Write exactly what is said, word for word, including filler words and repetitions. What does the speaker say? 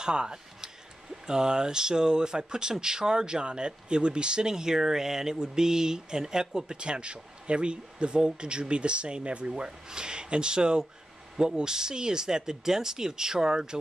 Hot. Uh, so if I put some charge on it, it would be sitting here and it would be an equipotential. Every, the voltage would be the same everywhere. And so what we'll see is that the density of charge